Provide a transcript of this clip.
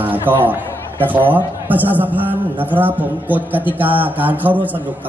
ก็จะขอประชาสัมพันธ์นะครับผมกฎกติกาการเข้าร่วมสนุกกับ